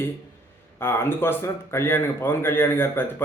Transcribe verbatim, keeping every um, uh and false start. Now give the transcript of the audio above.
అందుకోసమే కళ్యాణ్ పవన్ కళ్యాణ్ గారు ప్రతిప.